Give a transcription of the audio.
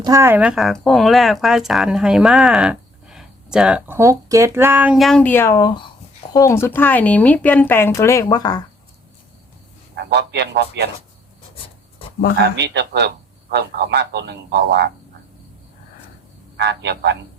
ท้ายไหมคะโค้งแรกพระอาจารย์ไหมา จะ6 7ล่างอย่างเดียว โค้งสุดท้ายนี่มีเปลี่ยนแปลงตัวเลขบ่ค่ะ บ่เปลี่ยนบ่เปลี่ยน บ่ค่ะ มีแต่เพิ่มเข้ามาตัวหนึ่งเพราะว่า อาเทียฝัน